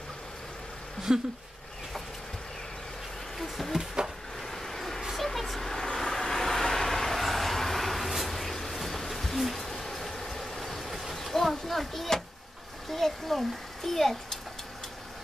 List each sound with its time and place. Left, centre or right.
1.1 s speech: right
3.3 s insect: centre
4.0 s a sound: right
4.4 s vehicle: centre
5.1 s a sound: centre
5.9 s vehicle: centre
8.3 s bird: centre
10.3 s train: centre
11.1 s a sound: centre
12.9 s a child's voice: centre